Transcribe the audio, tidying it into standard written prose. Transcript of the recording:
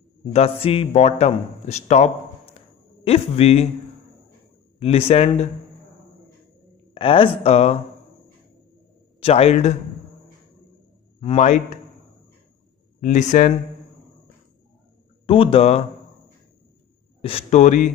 The sea bottom stop if we listened as a child might listen to the story.